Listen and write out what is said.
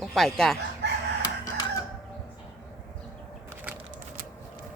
ลงไปจ้ะ